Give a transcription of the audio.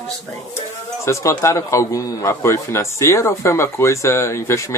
Isso daí. Vocês contaram com algum apoio financeiro ou foi uma coisa investimento?